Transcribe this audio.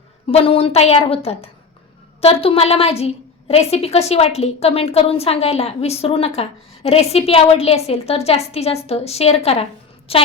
बनवून तयार होतात. तर तुम्हाला माझी रेसिपी कशी वाटली कमेंट करून सांगायला विसरू नका. रेसिपी आवडली असेल तर जास्तीत जास्त शेअर करा.